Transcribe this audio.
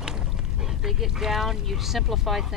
They get down, you simplify things.